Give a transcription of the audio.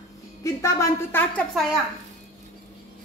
Kita bantu touch up sayang.